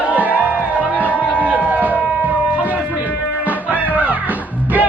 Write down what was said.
카메라 소리가 들려요. 카메라 소리.